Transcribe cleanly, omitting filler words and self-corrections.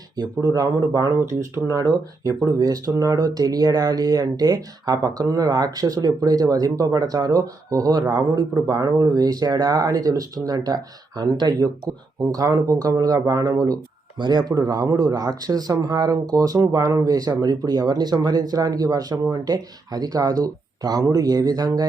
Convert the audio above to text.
ఎప్పుడు రాముడు బాణము తీస్తున్నాడో ఎప్పుడు వేస్తున్నాడో తెలియడాలి అంటే ఆ పక్కనున్న రాక్షసులు ఎప్పుడైతే వధింపబడతారో ఓహో రాముడు ఇప్పుడు బాణములు వేశాడా అని తెలుస్తుందంట. అంత ఎక్కువ పుంఖానుపుంఖములుగా బాణములు. మరి అప్పుడు రాముడు రాక్షస సంహారం కోసం బాణం వేశారు. మరి ఇప్పుడు ఎవరిని సంహరించడానికి వర్షము అంటే అది కాదు. రాముడు ఏ విధంగా